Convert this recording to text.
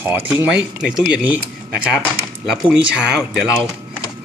ขอทิ้งไว้ในตู้เย็นนี้นะครับ แล้วพรุ่งนี้เช้าเดี๋ยวเรา